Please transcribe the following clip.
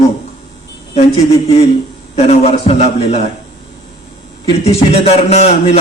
यांची देखील त्यांना वारसा लाभलेला आहे. कीर्ती शिलेदारांना मी.